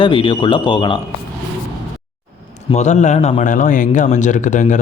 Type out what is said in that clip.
வீடியோக்குள்ளே போகலாம். முதல்ல நம்ம நிலம் எங்கே அமைஞ்சிருக்குதுங்கிற.